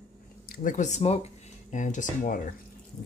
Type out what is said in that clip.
Liquid smoke and just some water.